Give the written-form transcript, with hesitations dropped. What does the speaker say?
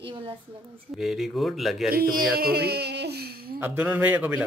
ये वाला से लगाई। वेरी गुड, लग गया रितु भैया को भी। अब दोनों भैया को भी।